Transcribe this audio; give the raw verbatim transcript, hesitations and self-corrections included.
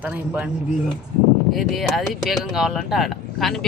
ఈ బండి ఏది అది బీగం కావాలంటే ఆడ కానీ.